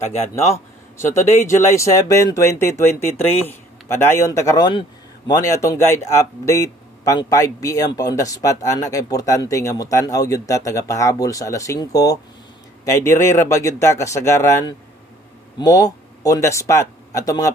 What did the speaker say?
Tagad, no? So today, July 7, 2023, padayon ta karon mo ni atong guide update pang 5 PM pa on the spot ana kay importante nga mutan-aw gyud ta tagapahabol sa alas 5 kay diri ra ba gyud ta kasagaran mo on the spot ato mga.